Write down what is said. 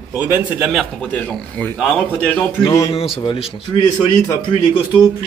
Ruben, c'est de la merde ton protège-dents. Oui. Normalement, le protège-dents, plus Non, non, non, ça va aller, je pense. Plus il est solide, enfin plus il est costaud, plus